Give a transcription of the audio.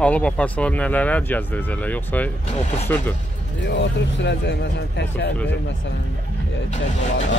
Alıb aparsalar nələrə gəzdirəcəklər, yoxsa otur sürdür? Yox, oturub sürəcək, məsələn, təkərdir, məsələn, tək olar.